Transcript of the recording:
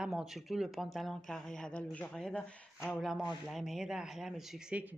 Mode, surtout le pantalon carré هذا، le genre هذا راهو la mode العام هذا، راح يعمل succès.